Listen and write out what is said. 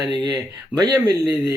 ನನಗೆ ಭಯಮೆಲ್ಲಿದೆ.